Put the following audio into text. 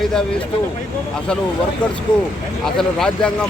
వాయిదా వేస్తూ అసలు వర్కర్స్కు అసలు రాజ్యాంగం.